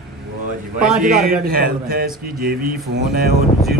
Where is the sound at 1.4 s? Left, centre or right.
Right.